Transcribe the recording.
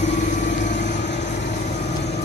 (no speech)